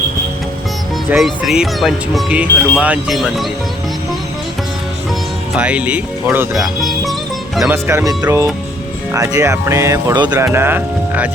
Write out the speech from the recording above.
જય શ્રી પંચમુખી હનુમાનજી મંદિર, ભાયલી, વડોદરા. નમસ્કાર મિત્રો, આજે આપણે વડોદરાના આજે